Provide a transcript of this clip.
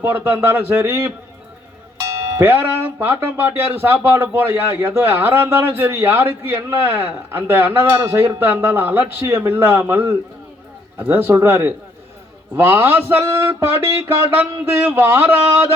போறதா இருந்தாலும் சரி, பேரன் பாட்டம் பாட்டியாருக்கு சாப்பாடு போற எதோ யாரா இருந்தாலும் சரி, யாருக்கு என்ன அந்த அன்னதானம் செய்யறதா இருந்தாலும் அலட்சியம் இல்லாமல், அதான் சொல்றாரு, வாசல் படி கடந்து வாராத.